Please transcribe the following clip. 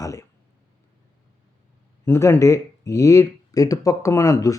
ఎందుకంటే ఎటుపక్క మనం దృష్టి.